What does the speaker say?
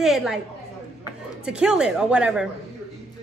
Like to kill it or whatever.